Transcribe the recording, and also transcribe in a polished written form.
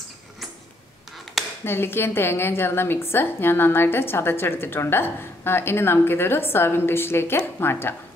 നെല്ലിക്കയും തേങ്ങയും ചേർന്ന മിക്സ് ഞാൻ നന്നായിട്ട് ചതച്ചെടുത്തിട്ടുണ്ട്. ഇനി നമുക്കിതൊരു സെർവിങ് ഡിഷിലേക്ക് മാറ്റാം.